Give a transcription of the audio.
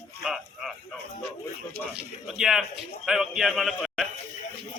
7, 8, 9, 10, 11, 12, 11 સાહેબ, 11માં લખો.